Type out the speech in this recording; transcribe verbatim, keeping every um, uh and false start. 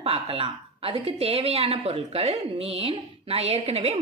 பார்க்கலாம். அதுக்கு தேவையான பொருட்கள் மீன். நான் ஏற்கனவே